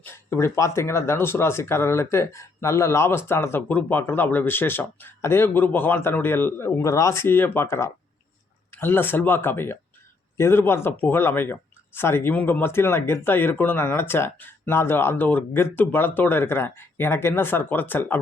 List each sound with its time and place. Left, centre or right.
0.0 s speech: left
3.7 s speech: left